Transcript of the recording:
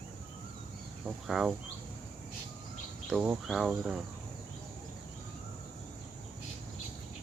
ขาวๆ ตัวขาวๆ พี่น้อง